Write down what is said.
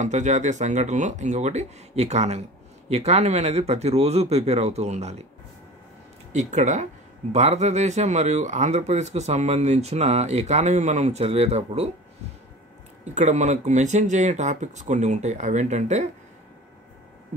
అంతర్జాతీయ సంఘటనలు, ఇంకొకటి ఎకానమీ. ఎకానమీ అనేది ప్రతిరోజు ప్రిపేర్ అవుతూ ఉండాలి. ఇక్కడ భారతదేశం మరియు ఆంధ్రప్రదేశ్కు సంబంధించిన ఎకానమీ మనం చదివేటప్పుడు ఇక్కడ మనకు మెన్షన్ చేయని టాపిక్స్ కొన్ని ఉంటాయి. అవేంటంటే